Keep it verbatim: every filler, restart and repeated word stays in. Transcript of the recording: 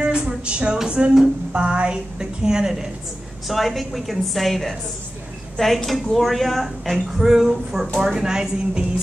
Were chosen by the candidates. So I think we can say this. Thank you, Gloria and crew, for organizing these.